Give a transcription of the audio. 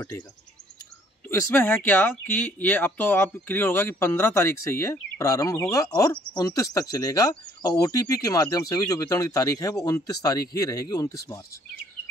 बटेगा। तो इसमें है क्या कि ये अब तो आप क्लियर होगा कि 15 तारीख से ये प्रारंभ होगा और 29 तक चलेगा और OTP के माध्यम से भी जो वितरण की तारीख है वो 29 तारीख ही रहेगी, 29 मार्च।